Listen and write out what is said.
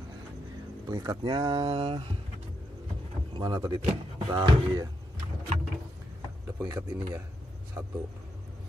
Pengikatnya mana tadi tuh? Nah, iya. Ada pengikat ini ya, satu.